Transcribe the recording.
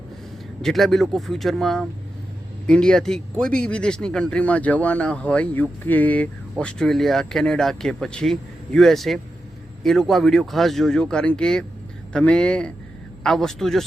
જેટલા બી લોકો ફ્યુચરમાં ઇન્ડિયાથી કોઈ બી વિદેશની કન્ટ્રીમાં જવાના હોય, યુકે, ઓસ્ટ્રેલિયા, કેનેડા કે પછી યુએસએ, એ લોકો આ વિડીયો ખાસ જોજો, કારણ કે તમે આ વસ્તુ જો.